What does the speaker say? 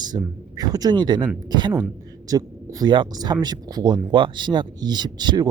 표준이 되는 캐논, 즉 구약 39권과 신약 27권.